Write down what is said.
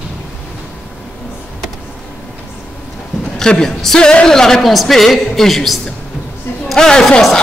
Très bien. Seule la réponse B est juste. Ah, est fausse.